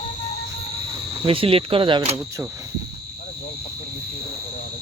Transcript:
বেশি লেট করা যাবে না, বুঝছো?